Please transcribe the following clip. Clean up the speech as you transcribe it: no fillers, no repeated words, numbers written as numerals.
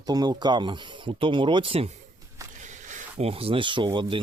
Помилками. У тому році, о, знайшов один.